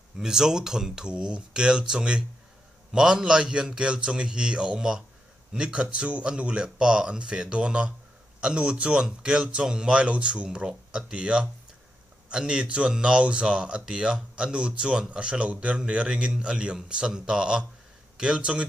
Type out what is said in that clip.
Mizo thawnthu Kelchawngi. Hmanlai hian Kelchawngi hi a awm a, nikhat chu a nu leh pa an feh dawn a, a nu chuan Kelchawng mai lo chhum rawh a ti a, ani chuan nau za a ti a, a nu chuan a hrelo der nia ringin a liam san ta a. Kelchawngi.